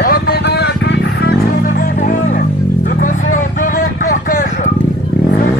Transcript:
On va demander à tous ceux qui ont des banderoles de passer en devant de cortège.